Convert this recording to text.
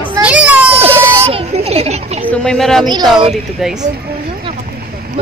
So may maraming tao dito, guys.